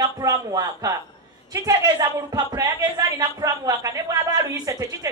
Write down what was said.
Cram work. Kitegeeza mu lupapula yagenze alina cram work, ne bw'aba aluyise.